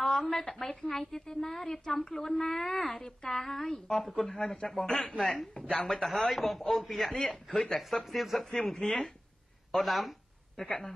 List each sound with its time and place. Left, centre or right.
0.0 s a woman's voice: centre
6.0 s speech: centre
6.6 s a woman's voice: centre
6.9 s speech: centre
7.2 s a woman's voice: centre
8.1 s speech: centre
8.7 s a woman's voice: centre
9.7 s speech: centre
10.6 s a woman's voice: centre